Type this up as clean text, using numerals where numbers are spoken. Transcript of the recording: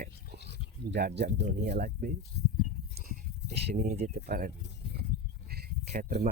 যার যার ধনিয়া লাগবে এসে নিয়ে যেতে পারেন। ক্ষেতের।